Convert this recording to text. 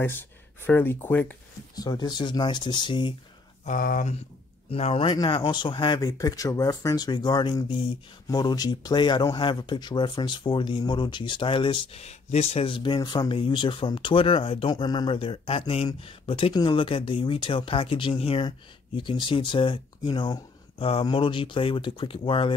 Fairly quick, so this is nice to see. Now right now I also have a picture reference regarding the Moto G Play. I don't have a picture reference for the Moto G Stylus. This has been from a user from Twitter. I don't remember their at name, but taking a look at the retail packaging here, you can see it's a Moto G Play with the Cricket Wireless.